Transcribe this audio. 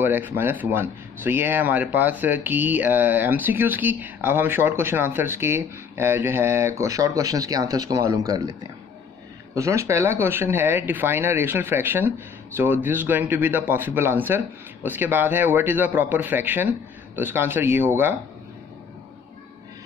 X minus 1। सो ये है हमारे पास की MCQs की। अब हम short question answers के जो है शॉर्ट क्वेश्चंस के आंसर्स को मालूम कर लेते हैं। तो स्टूडेंट्स, पहला क्वेश्चन है define a rational fraction. So this is going to be the possible answer. उसके बाद है what is a proper fraction, तो इसका आंसर ये होगा।